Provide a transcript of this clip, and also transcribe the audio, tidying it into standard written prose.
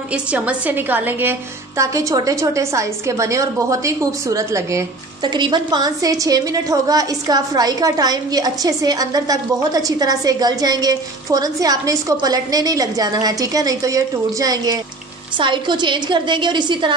इस चम्मच से निकालेंगे ताकि छोटे छोटे साइज़ के बने और बहुत ही खूबसूरत लगे। तकरीबन 5 से 6 मिनट होगा इसका फ्राई का टाइम। ये अच्छे से अंदर तक बहुत अच्छी तरह से गल जाएंगे। फ़ौरन से आपने इसको पलटने नहीं लग जाना है, ठीक है, नहीं तो ये टूट जाएंगे। साइड को चेंज कर देंगे और इसी तरह।